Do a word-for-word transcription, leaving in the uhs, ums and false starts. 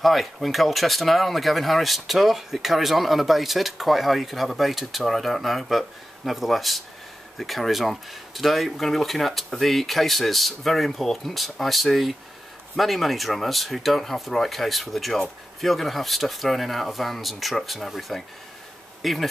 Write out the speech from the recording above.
Hi, we're in Colchester now on the Gavin Harris tour. It carries on unabated. Quite how you could have a bated tour, I don't know, but nevertheless, it carries on. Today we're going to be looking at the cases. Very important. I see many, many drummers who don't have the right case for the job. If you're going to have stuff thrown in out of vans and trucks and everything, even if